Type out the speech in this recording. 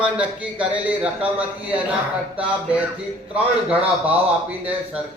નક્કી કરેલી રકમ હતી એના કરતાં 2થી 3 ગણા ભાવ આપીને સરકાર.